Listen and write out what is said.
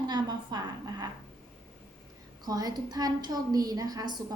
งามมาฝากนะคะ ขอให้ทุกท่านโชคดีนะคะสุข